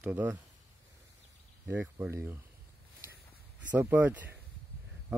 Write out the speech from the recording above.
Тогда я их полью. Сапать.